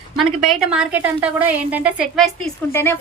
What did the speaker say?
మనకి బయట మార్కెట్ అంతా కూడా ఏంటంటే సెట్ వైస్ తీసుకుంటేనే.